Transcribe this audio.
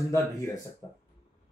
जिंदा नहीं रह सकता।